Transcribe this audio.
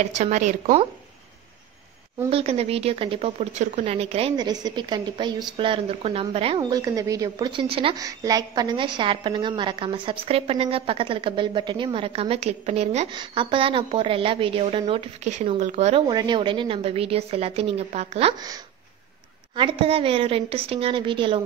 கிடைச்ச மாதிரி இருக்கும். உங்களுக்கு இந்த வீடியோ கண்டிப்பாக பிடிச்சிருக்கும்னு நினைக்கிறேன். இந்த ரெசிபி கண்டிப்பாக யூஸ்ஃபுல்லாக இருந்திருக்கும் நம்புகிறேன். உங்களுக்கு இந்த வீடியோ பிடிச்சிருந்துச்சுன்னா லைக் பண்ணுங்கள், ஷேர் பண்ணுங்கள், மறக்காமல் சப்ஸ்கிரைப் பண்ணுங்கள். பக்கத்தில் இருக்க பெல் பட்டனையும் மறக்காமல் கிளிக் பண்ணிடுங்க. அப்போ தான் நான் போடுற எல்லா வீடியோவோட நோட்டிஃபிகேஷன் உங்களுக்கு வரும். உடனே உடனே நம்ம வீடியோஸ் எல்லாத்தையும் நீங்கள் பார்க்கலாம். அடுத்ததாக வேற ஒரு இன்ட்ரெஸ்டிங்கான வீடியோவில்.